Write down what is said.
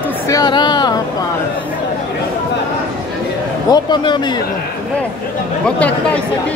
Do Ceará, rapaz. Opa, meu amigo, tudo bom? Quanto é que tá isso aqui?